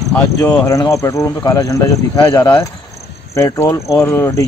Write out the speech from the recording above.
आज जो Harangaon petrol pump पे काला झंडा जो दिखाया जा रहा है, पेट्रोल और